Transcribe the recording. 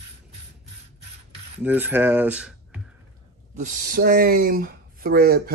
This has the same thread.